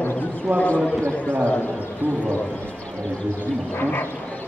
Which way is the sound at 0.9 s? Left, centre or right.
Left.